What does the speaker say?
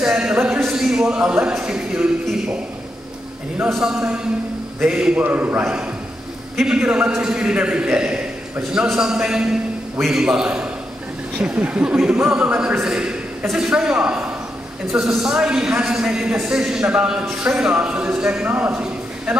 Said electricity will electrocute people. And you know something? They were right. People get electrocuted every day. But you know something? We love it. We love electricity. It's a trade-off. And so society has to make a decision about the trade-offs of this technology. And